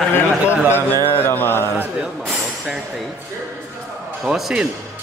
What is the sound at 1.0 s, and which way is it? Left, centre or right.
Mantra, left.